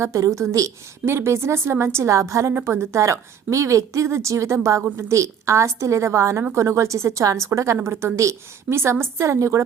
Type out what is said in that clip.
పెరుగుతుంది. మీరు బిజినెస్ లో మంచి లాభాలను పొందుతారు. మీ వ్యక్తిగత జీవితం బాగుంటుంది. ఆస్తి లేదా వాహనం కొనుగోలు చేసే ఛాన్స్ కూడా కనబడుతుంది. మీ సమస్యలన్నీ కూడా.